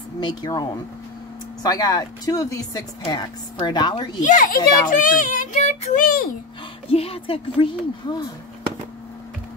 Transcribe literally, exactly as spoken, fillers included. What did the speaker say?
Make your own. So I got two of these six packs for a dollar each. Yeah, it's a green. It's a green. Yeah, it's got green, huh?